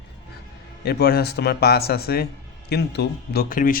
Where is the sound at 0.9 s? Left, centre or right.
Left.